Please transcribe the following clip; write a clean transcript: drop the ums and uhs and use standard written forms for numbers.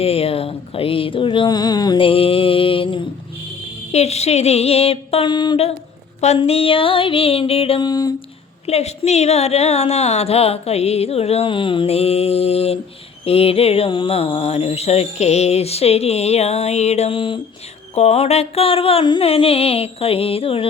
കൈതൊഴും നേനും. യക്ഷിതിയെ പണ്ട് പന്നിയായി വീണ്ടിടും ലക്ഷ്മി വരനാഥ കൈതൊഴും നേൻ. ഏഴെഴും മാനുഷക്കേശ്വരിയായിടും കോടക്കാർ വർണ്ണനെ കൈതൊഴും.